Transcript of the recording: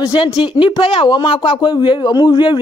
Abusua nti nnipa yi a wɔn akɔ wie wɔn wie.